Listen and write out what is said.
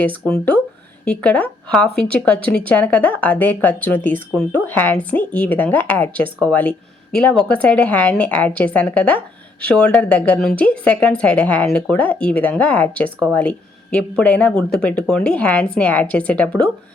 చేసుకుంటూ ఇక్కడ half inch ఖర్చునిచ్చాను కదా, అదే ఖర్చును తీసుకుంటూ హ్యాండ్స్ని ఈ విధంగా యాడ్ చేసుకోవాలి. ఇలా ఒక సైడ్ హ్యాండ్ని యాడ్ చేశాను కదా, షోల్డర్ దగ్గర నుంచి సెకండ్ సైడ్ హ్యాండ్ని కూడా ఈ విధంగా యాడ్ చేసుకోవాలి. ఎప్పుడైనా గుర్తుపెట్టుకోండి, హ్యాండ్స్ని యాడ్ చేసేటప్పుడు.